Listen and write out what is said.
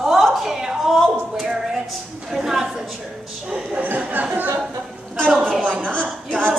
Okay, I'll wear it, but not for church. I don't know why not. God